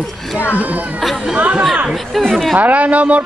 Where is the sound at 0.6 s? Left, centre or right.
Right.